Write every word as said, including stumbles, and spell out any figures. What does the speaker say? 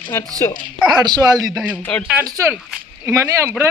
આઠસો. આઠસો હાલ દીધા એમ. આઠસો મને. હમણાં.